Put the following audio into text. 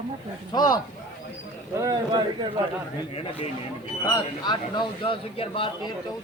6, 7, 8, 9, 10, 11, 12, 13, 14.